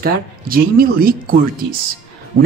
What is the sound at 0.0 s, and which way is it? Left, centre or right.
Speech, right.